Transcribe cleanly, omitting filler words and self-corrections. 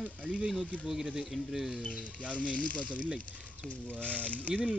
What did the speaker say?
அழிவை நோக்கி போகிறது என்று யாருமே எண்ணி பார்க்கவில்லை. ஸோ இதில்.